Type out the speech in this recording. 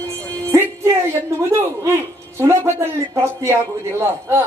ವಿದ್ಯೆ ಎನ್ನುವುದು ಸುಲಭದಲ್ಲಿ ಪ್ರಾಪ್ತಿಯಾಗುವುದಿಲ್ಲ.